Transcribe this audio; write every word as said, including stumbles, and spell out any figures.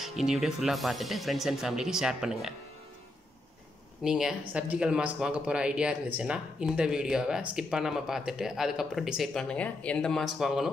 இந்த வீடியோ ஃபுல்லாக பார்த்துட்டு ஃப்ரெண்ட்ஸ் அண்ட் ஃபேமிலிக்கு ஷேர் பண்ணுங்கள். நீங்கள் சர்ஜிக்கல் மாஸ்க் வாங்க போகிற ஐடியா இருந்துச்சுன்னா இந்த வீடியோவை ஸ்கிப் பண்ணாமல் பார்த்துட்டு அதுக்கப்புறம் டிசைட் பண்ணுங்கள் எந்த மாஸ்க் வாங்கணும்.